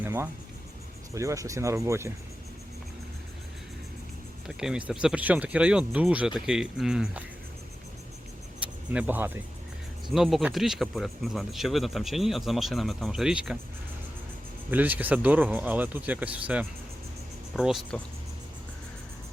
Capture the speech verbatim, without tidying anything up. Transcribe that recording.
Нема. Сподіваюся, що всі на роботі. Таке місце. Це причому такий район дуже такий м- небагатий. З одного боку тут річка поряд, не знаю, чи видно там чи ні, от за машинами там вже річка. Біля річки все дорого, але тут якось все просто.